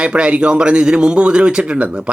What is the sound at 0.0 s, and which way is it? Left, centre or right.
Speech, right.